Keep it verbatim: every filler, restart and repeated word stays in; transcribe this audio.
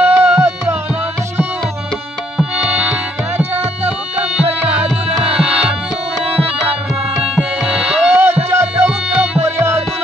جانان شو. بیا چاته وکم فریادونه افسوس ارمان دی. چاته وکم فریادونه.